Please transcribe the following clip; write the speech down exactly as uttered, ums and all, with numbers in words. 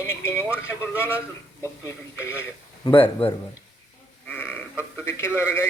कमीत कमी वर्षभर झाला असेल बघतोय तुमच्या व्हिडिओ. बर बर बर. हम्म, फक्त ते खिलार गाय.